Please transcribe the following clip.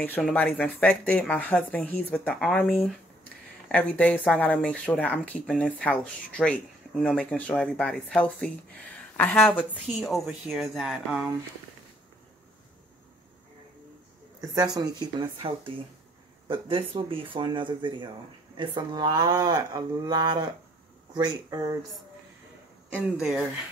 Make sure nobody's infected. My husband, he's with the army every day, so I got to make sure that I'm keeping this house straight, you know, making sure everybody's healthy. I have a tea over here that is definitely keeping us healthy, but this will be for another video. It's a lot of great herbs in there.